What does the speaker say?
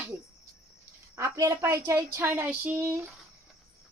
आपल्याला पाहिजे आहे छान अशी.